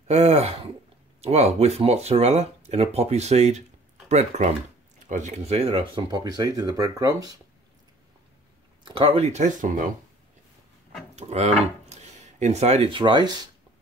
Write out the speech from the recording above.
Well, with mozzarella in a poppyseed breadcrumb. As you can see, there are some poppy seeds in the breadcrumbs. Can't really taste them though. Inside it's rice.